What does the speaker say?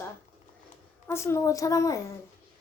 Aslında ortalama yani.